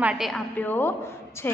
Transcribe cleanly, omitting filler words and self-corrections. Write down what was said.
માટે આપ્યો છે.